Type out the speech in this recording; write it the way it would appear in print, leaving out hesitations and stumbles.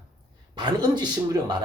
반음지 식물이라고.